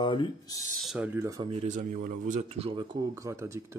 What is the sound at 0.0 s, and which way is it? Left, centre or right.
Speech, centre.